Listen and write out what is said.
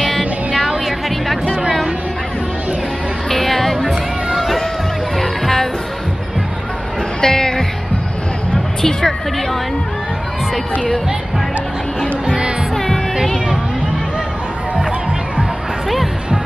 And now we are heading back to the room. And yeah, I have their t-shirt hoodie on. So cute. And then there's mom. So yeah.